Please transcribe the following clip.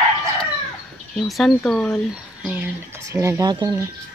Yung santol. Ayan, kasi lalaga na.